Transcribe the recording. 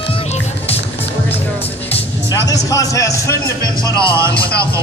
Now, this contest couldn't have been put on without the